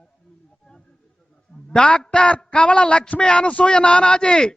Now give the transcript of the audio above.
Doctor Kavala Lakshmi Anasuya Nanaji.